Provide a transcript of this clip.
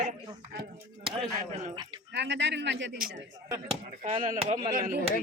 గంగాధరన్ మంచిగా తింటారు.